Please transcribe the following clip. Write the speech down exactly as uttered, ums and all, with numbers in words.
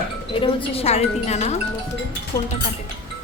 এটা হচ্ছে সাড়ে তিন আনা। ফোনটা কাটে।